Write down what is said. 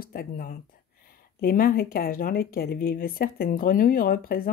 Stagnantes. Les marécages dans lesquels vivent certaines grenouilles représentent